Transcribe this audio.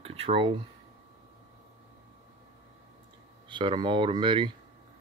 Control. Set them all to MIDI.